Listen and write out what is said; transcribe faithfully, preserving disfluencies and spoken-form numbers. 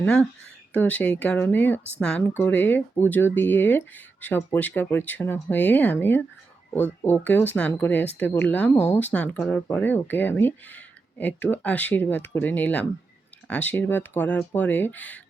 না? তো সেই কারণে স্নান করে পুজো দিয়ে সব পরিষ্কার পরিচ্ছন্ন হয়ে আমি ওকেও স্নান করে আসতে বললাম। ও স্নান করার পরে ওকে আমি একটু আশীর্বাদ করে নিলাম। আশীর্বাদ করার পরে।